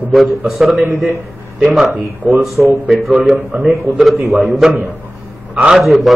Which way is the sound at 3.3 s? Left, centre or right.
Right.